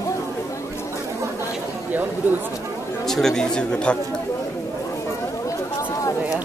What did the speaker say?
ছেড়ে দিয়েছে, থাক।